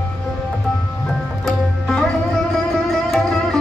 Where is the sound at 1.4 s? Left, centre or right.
Centre.